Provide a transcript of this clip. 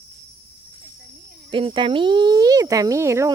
เป็นแต่มีแต่มีลง